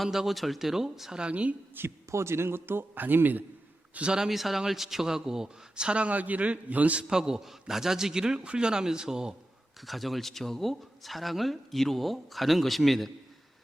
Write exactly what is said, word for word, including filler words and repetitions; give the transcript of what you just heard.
한다고 절대로 사랑이 깊어지는 것도 아닙니다. 두 사람이 사랑을 지켜가고 사랑하기를 연습하고 낮아지기를 훈련하면서 그 가정을 지켜가고 사랑을 이루어 가는 것입니다.